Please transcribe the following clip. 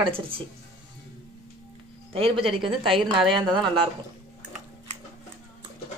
கிடச்சிருச்சு. தயிர் பச்சடிக்கு வந்து தயிர் நிறையா இருந்தால் தான் நல்லாயிருக்கும்.